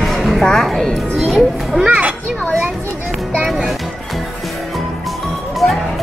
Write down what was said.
Bye. 짐? 엄마, 짐 오렌지 주스 때문에.